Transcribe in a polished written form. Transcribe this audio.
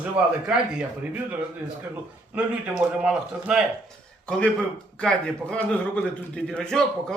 Вживали канді, я переб'ю, скажу, ну, людям, може, мало хто знає, коли б канді поклали, ну, зробили тут дірочок, поклали.